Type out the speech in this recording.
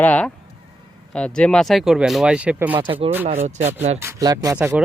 যে মাচাই করবেন ওয়াই শেপে মাচা করুন আর হচ্ছে আপনার ফ্ল্যাট মাচা করুন।